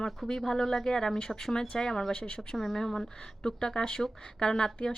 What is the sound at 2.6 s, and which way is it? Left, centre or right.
A woman's voice, centre.